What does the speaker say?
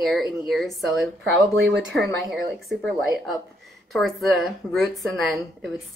Hair in years, so it probably would turn my hair like super light up towards the roots, and then it would